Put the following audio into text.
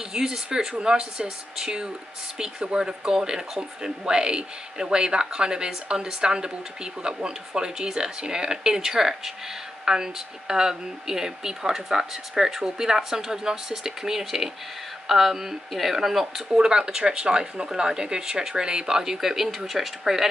Use a spiritual narcissist to speak the word of God in a confident way, in a way that kind of is understandable to people that want to follow Jesus, you know, in a church, and you know, be part of that spiritual, be that sometimes narcissistic community. You know, and I'm not all about the church life, I'm not gonna lie, I don't go to church really, but I do go into a church to pray.